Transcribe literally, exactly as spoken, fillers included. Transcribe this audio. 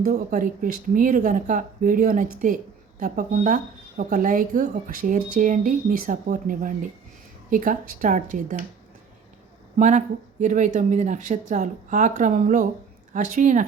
ఒక రిక్వెస్ట్, మీరు గనక వీడియో నచ్చితే తప్పకుండా ఒక లైక్, ఒక షేర్ చేయండి, మీ సపోర్ట్నివ్వండి. ఇక స్టార్ట్ చేద్దాం. మనకు ఇరవై తొమ్మిది నక్షత్రాలు. ఆ క్రమంలో అశ్విని.